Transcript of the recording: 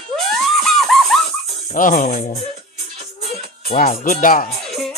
Oh my God. Wow, good dog.